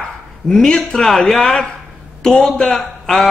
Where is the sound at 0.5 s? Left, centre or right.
Centre.